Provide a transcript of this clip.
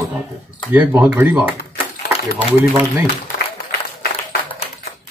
आते थे। ये एक बहुत बड़ी बात है, ये मामूली बात नहीं।